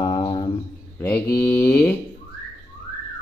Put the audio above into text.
Lagi.